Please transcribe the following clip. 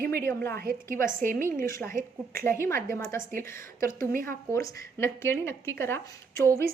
मीडियमला आहेत किंवा सेमी इंग्लिशला आहेत, कुठल्याही माध्यमात असतील तर तुम्ही हा कोर्स नक्की आणि नक्की करा. 24.